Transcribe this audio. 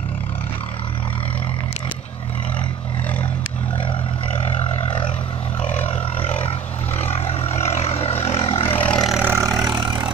(no speech)